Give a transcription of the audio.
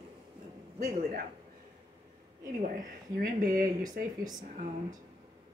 Wiggle it out. Anyway, you're in bed, you're safe, you're sound.